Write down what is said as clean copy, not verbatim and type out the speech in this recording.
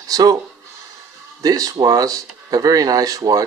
So this was a very nice watch.